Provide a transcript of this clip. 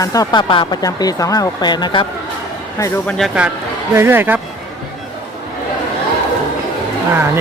ทอดผ้าป่าประจำปี 2568 นะครับ ให้ดูบรรยากาศเรื่อยๆครับ